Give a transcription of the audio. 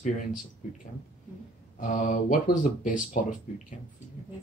Experience of bootcamp. What was the best part of bootcamp for you?